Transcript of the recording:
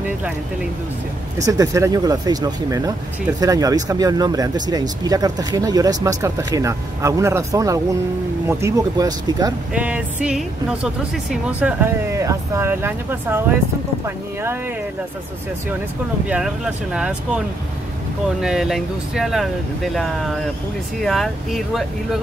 La gente de la industria. Es el tercer año que lo hacéis, ¿no, Jimena? Sí. Tercer año, habéis cambiado el nombre, antes era Inspira Cartagena y ahora es Más Cartagena. ¿Alguna razón, algún motivo que puedas explicar? Sí, nosotros hicimos hasta el año pasado esto en compañía de las asociaciones colombianas relacionadas con la industria de la publicidad y luego